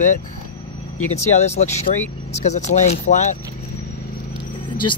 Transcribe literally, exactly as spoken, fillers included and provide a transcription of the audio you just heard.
Bit. You can see how this looks straight. It's 'cause it's laying flat. Just